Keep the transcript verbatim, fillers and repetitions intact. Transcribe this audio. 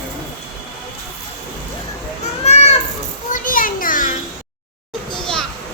Mama, puli na.